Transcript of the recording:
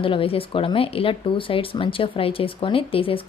అందులో వేసేసుకోవడమే. ఇలా 2 సైడ్స్ మంచిగా ఫ్రై చేసుకొని తీసేసుకో.